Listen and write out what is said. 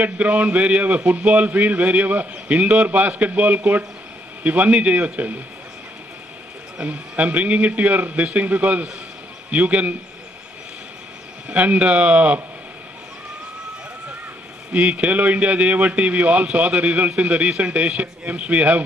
Ground, where you have a football field, where you have indoor basketball court, ఇవన్నీ చేయొచ్చండి. And I'm bringing it your this thing because you can. And ఈ Khelo India చేయబట్టి we all saw the results in the recent Asian Games. We have.